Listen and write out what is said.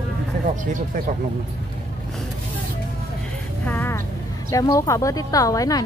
ไส้กรอกชีสกับไส้กรอกนม ค่ะ เดี๋ยวโมขอเบอร์ติดต่อไว้หน่อย